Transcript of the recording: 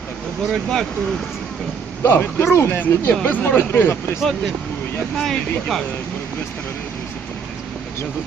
Боротьба з корупцією. Так, корупція, ні, без боротьби. Прес-службу, я Знаєш, відділ боротьби з тероризмом і сепаратизмом. Так що.